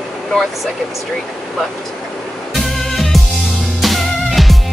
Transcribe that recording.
North 2nd Street, left.